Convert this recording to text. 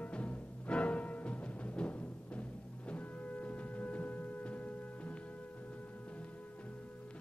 (no speech)